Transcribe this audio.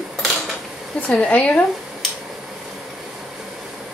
Dit zijn de eieren.